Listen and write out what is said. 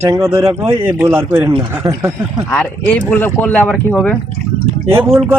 ঠেঙ্গ ধরে কই, এ ভুল আর করেন না। আর এই ভুল করলে আবার কি হবে? এ ভুল।